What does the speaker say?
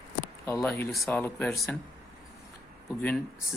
Allah iyilik sağlık versin. Bugün